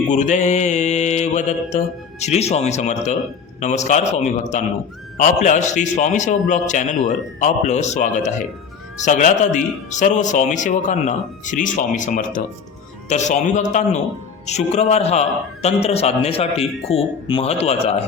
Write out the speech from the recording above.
गुरुदेव दत्त, श्री स्वामी समर्थ. नमस्कार स्वामी भक्तांनो, आपल्या श्री स्वामी सेवक ब्लॉग चॅनलवर आपलं स्वागत आहे. सगळ्यात आधी सर्व स्वामी सेवकांना श्री स्वामी समर्थ. तर स्वामी भक्तांनो, शुक्रवार हा तंत्र साधनेसाठी खूप महत्त्वाचा आहे.